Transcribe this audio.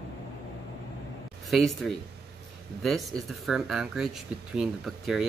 Phase 3. This is the firm anchorage between the bacteria